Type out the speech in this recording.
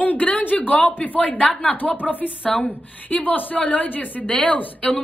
Um grande golpe foi dado na tua profissão. E você olhou e disse: Deus, eu não